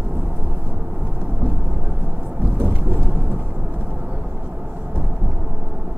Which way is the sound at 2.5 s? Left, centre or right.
Right.